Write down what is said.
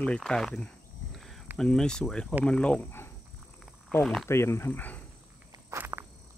เลยกลายเป็น มันไม่สวยเพราะมันโล่ง โป้งเตียนครับ